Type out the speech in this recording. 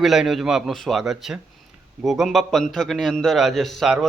Live ન્યૂઝમાં આપનું સ્વાગત છે. ઘોઘંબા પંથકની અંદર આજે સાર્વ